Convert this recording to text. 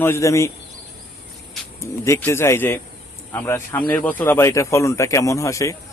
যদি আমি দেখতে চাই যে আমরা সামনের বছর আবার এটা ফলনটা কেমন আসে।